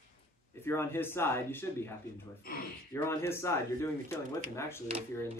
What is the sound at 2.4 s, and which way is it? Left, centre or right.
Speech, left.